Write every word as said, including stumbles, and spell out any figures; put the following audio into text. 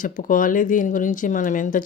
చెప్పుకోవాలి. దీని గురించి మనం ఎంత.